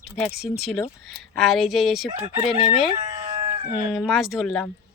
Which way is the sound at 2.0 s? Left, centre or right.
Centre.